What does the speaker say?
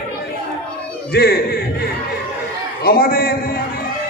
যে আমাদের।